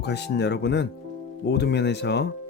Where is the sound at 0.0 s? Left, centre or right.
Left.